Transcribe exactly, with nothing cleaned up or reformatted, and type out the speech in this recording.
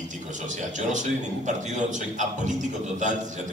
Político social. Yo no soy de ningún partido, soy apolítico total, ya te